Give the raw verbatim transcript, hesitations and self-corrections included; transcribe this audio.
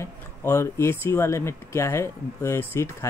और एसी वाले में क्या है, सीट खाली।